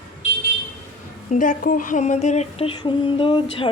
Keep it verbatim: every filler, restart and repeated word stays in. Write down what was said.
দেখো, আমাদের একটা সুন্দর ঝাড়।